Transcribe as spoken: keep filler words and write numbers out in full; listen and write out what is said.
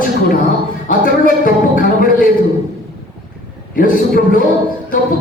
కూడా అతనిలో తప్పు కనబడలేదు. యేసు ప్రభులో తప్పు.